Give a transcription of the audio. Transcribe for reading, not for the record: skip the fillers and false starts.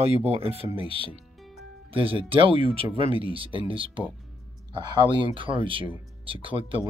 Valuable information. There's a deluge of remedies in this book. I highly encourage you to click the